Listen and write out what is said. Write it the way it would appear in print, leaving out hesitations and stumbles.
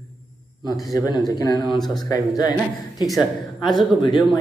नथिचे पनि हुन्छ किनभने अनसब्सक्राइब हुन्छ हैन। ठिक छ, आजको भिडियो म।